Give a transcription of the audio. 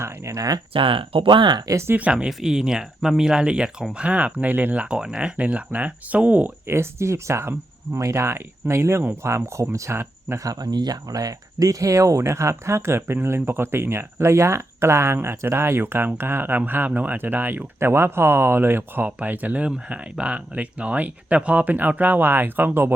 ายเนี่ยนะ จะพบว่า S23 FE เนี่ยมันมีรายละเอียดของภาพในเลนส์หลักก่อนนะ เลนส์หลักนะ สู้ S23 ไม่ได้ในเรื่องของความคมชัดนะครับ อันนี้อย่างแรก detail นะครับ ถ้าเกิดเป็นเลนส์ปกติเนี่ย ระยะกลางอาจจะได้อยู่กลางภาพเนาะอาจจะได้อยู่ แต่ว่าพอเลยขอบไปจะเริ่มหายบ้างเล็กน้อย แต่พอเป็น ultra wide กล้องตัวบ